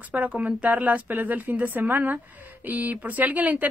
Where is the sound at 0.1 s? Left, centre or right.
Right.